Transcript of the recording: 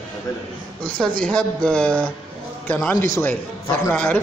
أستاذ إيهاب، كان عندي سؤال. إحنا عرفنا.